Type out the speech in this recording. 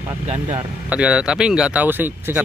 Pat Gandar. Pat Gandar, tapi nggak tahu singkatannya.